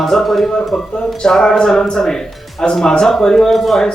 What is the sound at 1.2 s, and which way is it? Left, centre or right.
Speech, centre.